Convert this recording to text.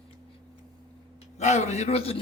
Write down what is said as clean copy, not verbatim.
நான் ஒரு 25.